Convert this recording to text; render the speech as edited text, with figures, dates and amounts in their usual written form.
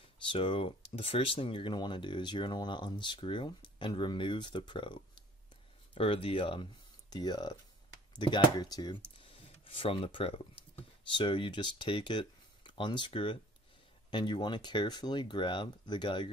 So the first thing you're going to want to do is you're going to want to unscrew and remove the probe, or the Geiger tube from the probe. So you just take it, unscrew it, and you want to carefully grab the Geiger.